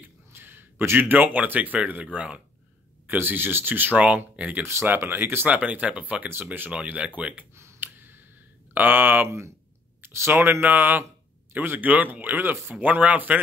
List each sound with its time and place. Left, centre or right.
0.3 s speech: right; by 2.4 s centre
3.1 s speech: right
4.8 s speech: right
5.5 s speech: right
6.7 s speech: centre
7.8 s a sound: right
8.7 s speech: right
10.0 s speech: right